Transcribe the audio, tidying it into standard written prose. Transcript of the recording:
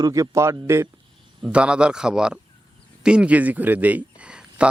গরুকে per day দানাদার খাবার 3 কেজি করে দেই।